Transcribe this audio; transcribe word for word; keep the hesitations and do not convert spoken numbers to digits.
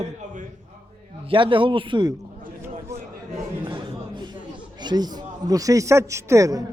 Я не голосую. Шість- Ну, шістдесят чотири.